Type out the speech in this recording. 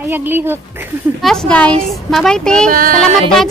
Ayag lihok. Us guys. Bye-bye te. Salamat.